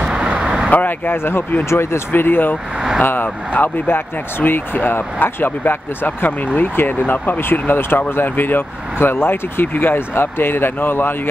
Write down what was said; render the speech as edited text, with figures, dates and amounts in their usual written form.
Alright guys, I hope you enjoyed this video. I'll be back next week. Actually, I'll be back this upcoming weekend, and I'll probably shoot another Star Wars Land video because I like to keep you guys updated. I know a lot of you